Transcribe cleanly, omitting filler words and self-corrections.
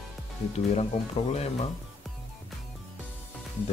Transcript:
Si estuvieran con problemas.